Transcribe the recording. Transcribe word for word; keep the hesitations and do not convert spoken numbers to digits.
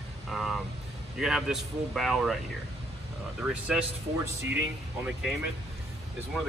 Um, you're gonna have this full bow right here. Uh, the recessed forward seating on the Cayman is one of the